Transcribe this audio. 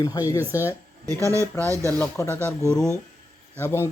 হয়ে গেছে। এখানে প্রায় 1.5 লক্ষ টাকার গরু এবং।